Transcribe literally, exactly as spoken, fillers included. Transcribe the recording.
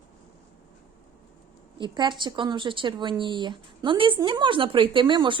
І перчик он уже червоніє. Ну, не, не можна пройти мимо.